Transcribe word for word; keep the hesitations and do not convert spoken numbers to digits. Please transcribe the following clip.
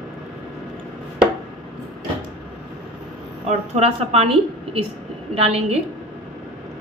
और थोड़ा सा पानी इस डालेंगे।